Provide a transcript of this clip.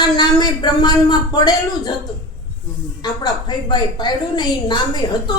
નામે બ્રહ્માંડમાં પડેલું જ હતું. આપણા ફઈબાઈ પાડ્યું ને એ નામે હતો.